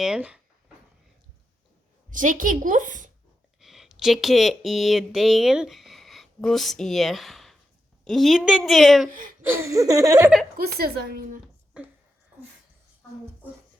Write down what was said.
Jackie, Gus. Jackie iyi değil. Gus iyi. İyi dedim. Gus yazalım yine.